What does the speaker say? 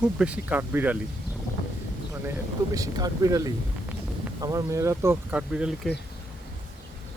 খুব বেশি কাঠবিড়ালি, মানে এত বেশি কাঠবিড়ালি। আমার মেয়েরা তো কাঠবিড়ালিকে।